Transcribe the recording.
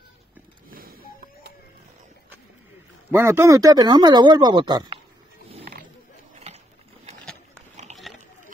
Bueno, tome usted, pero no me lo vuelva a botar.